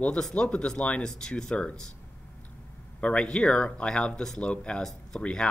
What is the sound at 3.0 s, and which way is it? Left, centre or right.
Speech, centre.